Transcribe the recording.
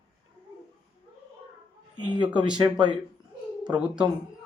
ఈ యొక్క విషయంపై ప్రభుత్వం.